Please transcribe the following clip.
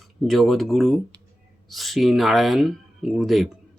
Jagadguru Sri Narayan Gurudev.